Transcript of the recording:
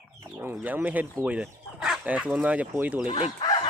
ยังไม่เห็นปุยเลย แต่ส่วนมากจะปุยตัวเล็กๆ